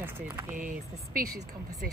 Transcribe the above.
Interested is the species composition.